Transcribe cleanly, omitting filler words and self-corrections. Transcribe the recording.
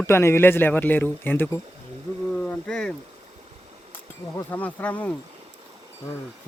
అనే విలేజ్లో ఎవరు లేరు, ఎందుకు? ఎందుకు అంటే ఒక సంవత్సరము.